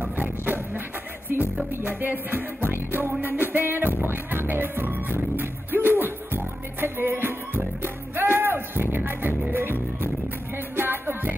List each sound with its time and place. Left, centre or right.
0.0 s music: right
1.9 s music: right